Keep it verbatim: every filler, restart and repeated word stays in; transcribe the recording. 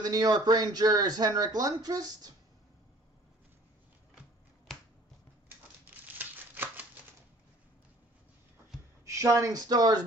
The New York Rangers, Henrik Lundqvist. Shining Stars.